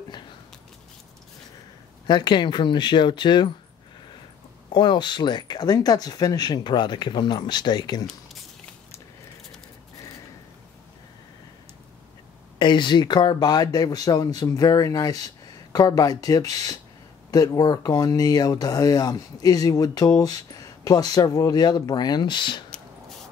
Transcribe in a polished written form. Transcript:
That came from the show too. Oil Slick. I think that's a finishing product if I'm not mistaken. AZ Carbide. They were selling some very nice carbide tips that work on the Easy Wood Tools, plus several of the other brands.